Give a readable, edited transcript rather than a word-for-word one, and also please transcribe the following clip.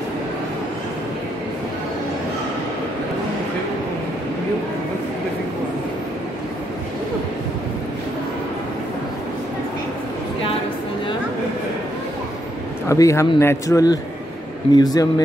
अभी हम natural museum में।